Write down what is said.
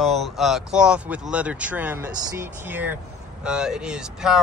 Cloth with leather trim seat here. It is power.